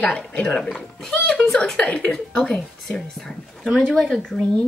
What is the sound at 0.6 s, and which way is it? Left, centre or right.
Speech, centre.